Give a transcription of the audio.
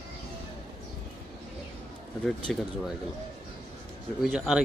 Red checker জোড়া এগুলো। ওই যে আরেক।